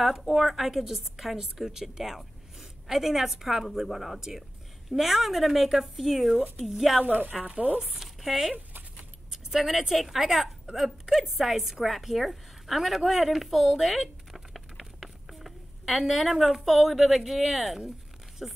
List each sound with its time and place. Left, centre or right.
0.0 s a woman's voice: centre
7.5 s speech: right
7.8 s a woman's voice: centre